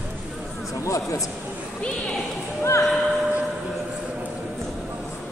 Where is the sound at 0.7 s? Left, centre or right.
Left.